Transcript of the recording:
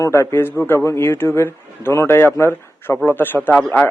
Facebook এবং ইউটিউবের দোনোটাই আপনার সফলতার সাথে।